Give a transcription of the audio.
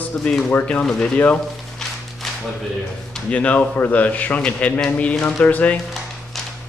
To be working on the video. What video? You know, for the Shrunken Headman meeting on Thursday.